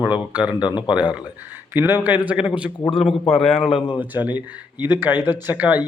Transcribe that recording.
വിളവെടുക്കാറുണ്ടെന്ന് പറയാറുള്ളത്. പിന്നീട് കൈതച്ചക്കനെ കുറിച്ച് കൂടുതൽ നമുക്ക് പറയാനുള്ളതെന്ന് വെച്ചാൽ, ഇത് കൈതച്ചക്ക.